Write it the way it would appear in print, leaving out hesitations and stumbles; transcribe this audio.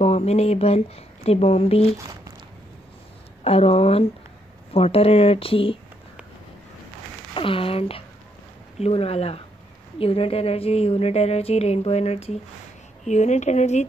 Abominable, Ribombee, Aron, Water Energy, and Lunala. Unit Energy, Unit Energy, Rainbow Energy, Unit Energy.